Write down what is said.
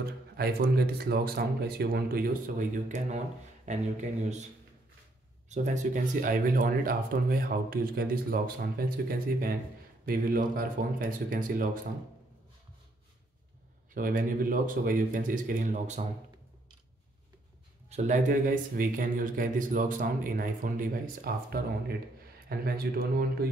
iPhone get this lock sound guys you want to use, so you can on and you can use. So friends, you can see I will on it after way how to use guys this lock sound. Friends, you can see when we will lock our phone, friends, you can see lock sound. So when you will lock, so guys you can see screen lock sound. So like that guys, we can use guys this lock sound in iPhone device after on it. And friends, you don't want to